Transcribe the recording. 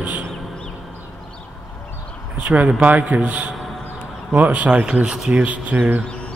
It's where the bikers, motorcyclists used to